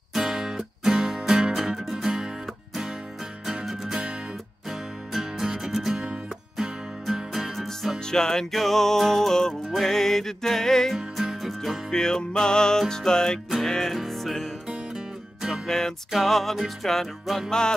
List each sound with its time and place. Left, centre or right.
0.1 s music: centre
1.8 s music: centre
2.0 s music: centre
3.6 s music: centre
7.5 s music: centre
8.0 s music: centre
8.5 s music: centre
11.4 s music: centre
11.9 s music: centre
15.0 s music: centre
16.1 s music: centre
17.5 s music: centre